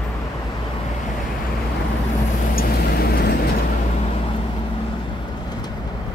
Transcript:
(no speech)